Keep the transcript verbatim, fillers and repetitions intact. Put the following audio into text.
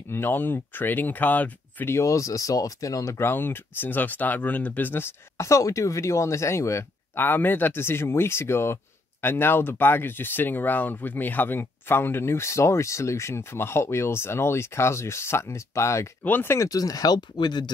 Non-trading card videos are sort of thin on the ground since I've started running the business. I thought we'd do a video on this anyway. I made that decision weeks ago, and now the bag is just sitting around with me having found a new storage solution for my Hot Wheels, and all these cars are just sat in this bag. One thing that doesn't help with the